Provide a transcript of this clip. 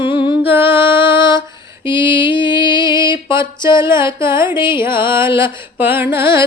ఈ పచ్చల కడియాల పణ.